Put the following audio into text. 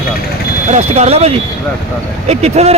اریسٹ کر لیا بھاجی؟ ایہہ کتھے دے؟